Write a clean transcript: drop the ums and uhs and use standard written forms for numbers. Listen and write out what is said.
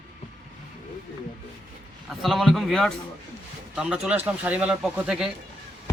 আসসালামু আলাইকুম ভিউয়ার্স, তো আমরা চলে আসলাম শাড়ি মেলার পক্ষ থেকে।